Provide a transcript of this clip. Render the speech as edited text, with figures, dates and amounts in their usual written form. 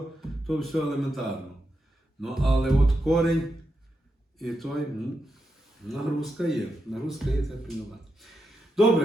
То все елементарно. Ну, але от корень і той, нагрузка є, треба пильнувати. Добре.